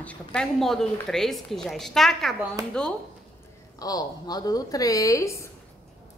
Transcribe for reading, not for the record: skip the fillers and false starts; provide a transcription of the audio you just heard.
Pega o módulo 3, que já está acabando. Ó, módulo 3.